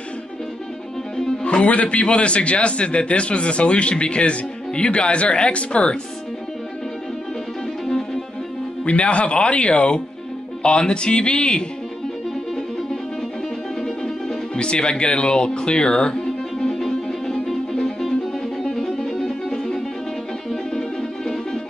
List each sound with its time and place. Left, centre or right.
1.4 s music: left
1.7 s a man's voice: left
8.8 s a man's voice: left
13.8 s music: left
16.8 s music: centre
18.7 s music: centre